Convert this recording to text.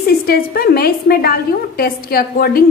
इस स्टेज पे मैं इसमें डाल रही हूँ टेस्ट के अकॉर्डिंग।